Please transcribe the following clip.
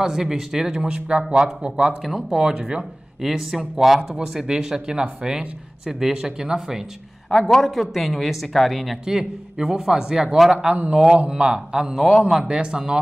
Fazer besteira de multiplicar 4 por 4, que não pode, viu? Esse 1 quarto você deixa aqui na frente, você deixa aqui na frente. Agora que eu tenho esse carinha aqui, eu vou fazer agora a norma. A norma dessa